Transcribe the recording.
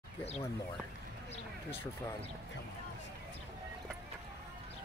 Get one more, just for fun. Come on.